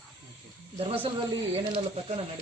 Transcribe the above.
ಧರ್ಮಸ್ಥಳದಲ್ಲಿ ಏನೇನೆಲ್ಲ ಪ್ರಕರಣ.